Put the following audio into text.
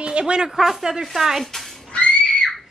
It went across the other side.